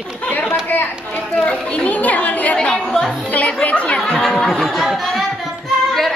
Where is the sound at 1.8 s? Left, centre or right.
Left.